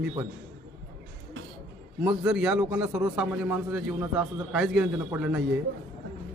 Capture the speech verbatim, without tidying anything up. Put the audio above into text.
मी पण. मग जर या लोकांना सर्वसामान्य माणसाच्या जीवनाचं असं जर काहीच घेणं देणं पडलं नाही आहे.